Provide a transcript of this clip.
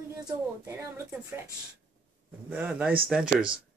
Years old, and I'm looking fresh. Nice dentures.